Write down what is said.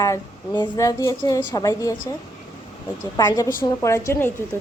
আর মেজদাও দিয়েছে, সবাই দিয়েছে। এই যে পাঞ্জাবির সঙ্গে পরার জন্য এই জুতো।